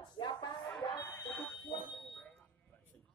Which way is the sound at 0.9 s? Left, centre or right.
Left.